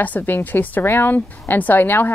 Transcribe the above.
Of being chased around. And so I now